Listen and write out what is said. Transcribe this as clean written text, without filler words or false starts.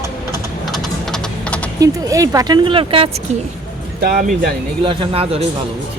কিন্তু এই বাটনগুলোর কাজ কি? তা আমি জানি না, এগুলো আসলে না ধরেই ভালো, বুঝছো?